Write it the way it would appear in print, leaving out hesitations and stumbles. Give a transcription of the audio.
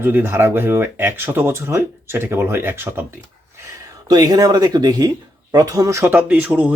যদি ধারাবাহিকভাবে 100 বছর হয় সেটাকে বলা হয় এক শতাব্দী। তো এখানে আমরা একটু দেখি, প্রথম শতাব্দী শুরু।